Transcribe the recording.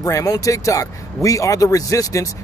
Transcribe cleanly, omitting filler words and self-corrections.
On TikTok, we are the Resistance.